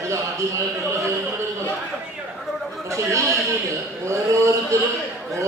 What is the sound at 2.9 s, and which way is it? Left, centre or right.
Speech, right.